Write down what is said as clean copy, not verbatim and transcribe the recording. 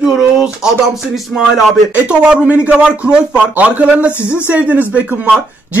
Diyoruz. Adamsın İsmail abi. Eto var, Rummenigge var, Cruyff var. Arkalarında sizin sevdiğiniz Beckham var.